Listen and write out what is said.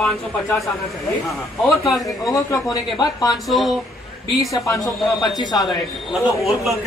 550 आना चाहिए। ओवरक्लॉक होने के बाद 520 या 525 आ रहा है। मतलब ओवरक्लॉक।